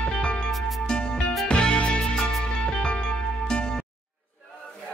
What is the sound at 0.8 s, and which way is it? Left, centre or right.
Music, centre.